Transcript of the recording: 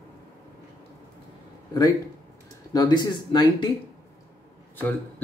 Right? Now this is 90. So